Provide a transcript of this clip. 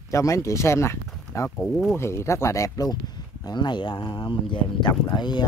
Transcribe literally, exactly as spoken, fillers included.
Cho mấy anh chị xem nè. Đó, củ thì rất là đẹp luôn. Cái này mình về mình trồng lại.